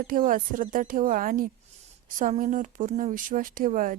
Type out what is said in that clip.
ठेवा, श्रद्धा ठेवा आणि स्वामींवर पूर्ण विश्वास ठेवा.